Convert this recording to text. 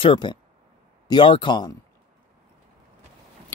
Serpent, the Archon.